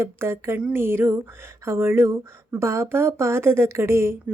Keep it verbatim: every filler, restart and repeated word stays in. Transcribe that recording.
ಶಬ್ದ ಕಣ್ಣೀರು ಅವಳು ಬಾಬಾ ಪಾದದ ಕಡೆ.